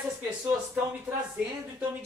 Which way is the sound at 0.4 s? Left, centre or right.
Right.